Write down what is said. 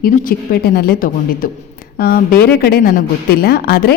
ಇದು ಚಿಕ್ಕಪೇಟೆನಲ್ಲೇ ತೊಗೊಂಡಿದ್ದು. ಬೇರೆ ಕಡೆ ನನಗೆ ಗೊತ್ತಿಲ್ಲ, ಆದರೆ.